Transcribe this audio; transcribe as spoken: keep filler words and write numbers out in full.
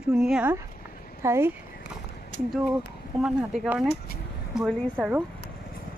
ধুনীয়া ঠাই, কিন্তু অকণমান হাতীৰ কাৰণে ভয় লাগিছে আৰু।